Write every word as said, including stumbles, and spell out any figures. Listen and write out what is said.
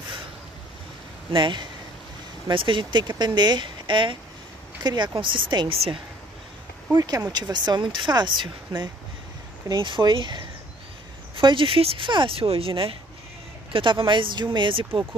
Né? Mas o que a gente tem que aprender é criar consistência. Porque a motivação é muito fácil, né? Porém foi, foi difícil e fácil hoje, né? Porque eu tava mais de um mês e pouco.